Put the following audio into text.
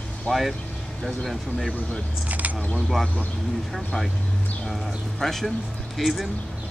Quiet residential neighborhood, one block off the Union Turnpike, a depression, a cave-in.